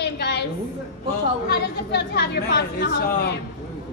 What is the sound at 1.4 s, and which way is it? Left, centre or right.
Speech, left.